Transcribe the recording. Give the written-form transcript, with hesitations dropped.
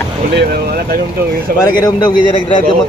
Uli, wala kayo dong. Wala kinumdum kasi nag-drive ka.